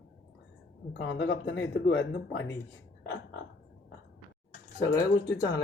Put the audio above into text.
कांदा कापताना येतं डोळ्यातनं पाणी. सगळ्या गोष्टी चांगल्या.